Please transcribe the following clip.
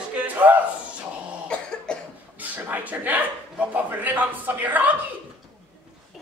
To co? Trzymajcie mnie, bo powyrywam sobie rogi!